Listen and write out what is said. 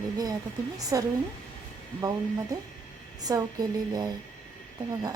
आता ती मी सर्विंग बाऊलमध्ये सर्व केलेली आहे. तर बघा.